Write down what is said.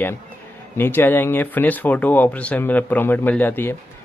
नीचे आ जाएंगे, finish photo operation में प्रमोट मिल जाती है।